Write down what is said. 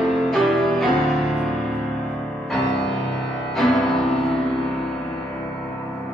(no speech)